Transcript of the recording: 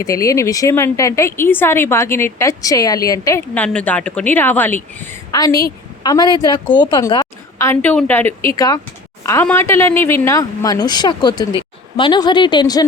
తెలియని విషయం ఏంటంటే ఈసారి బాగిని టచ్ చేయాలి అంటే నన్ను దాటుకుని రావాలి అని అమరేంద్ర కోపంగా అంటూ ఉంటాడు. ఇక ఆ మాటలన్నీ విన్న మను షాక్ అవుతుంది. మనోహరి టెన్షన్.